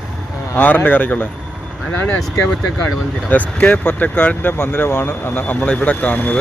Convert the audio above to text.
ആറിന്റെ കരയ്ക്കുള്ള അതാണ് SK Pottekkatt മന്ദിരം. SK പൊറ്റക്കാടിന്റെ മന്ദിരമാണ് നമ്മളിവിടെ കാണുന്നത്.